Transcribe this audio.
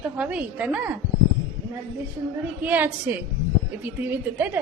তো হবেই, তাই না? ইনার দিয়ে সুন্দরী কে আছে এই পৃথিবীতে, তাই না?